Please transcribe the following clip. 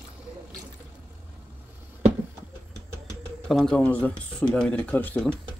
Kalan kavanozda su ilave ederek karıştırdım.